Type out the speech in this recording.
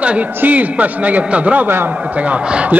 ہچ چیز پش نگپتا، درا بیان کتگاں۔